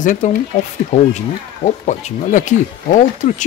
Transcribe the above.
Representa um off-road, né? Opa, time, olha aqui, outro